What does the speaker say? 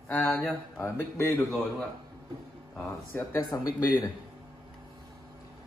A nhá, mic B được rồi đúng không ạ? Đó, sẽ test sang mic B này.